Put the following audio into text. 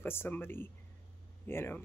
For somebody, you know.